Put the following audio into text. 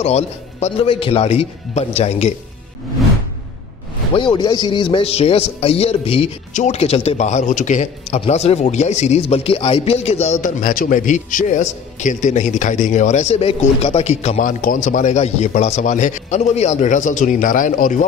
Overall 15वें खिलाड़ी बन जाएंगे। वहीं ओडीआई सीरीज में श्रेयस अय्यर भी चोट के चलते बाहर हो चुके हैं। अब न सिर्फ ओडीआई सीरीज बल्कि आईपीएल के ज्यादातर मैचों में भी श्रेयस खेलते नहीं दिखाई देंगे और ऐसे में कोलकाता की कमान कौन संभालेगा, ये बड़ा सवाल है। अनुभवी आंद्रे रसल, सुनील नारायण और युवा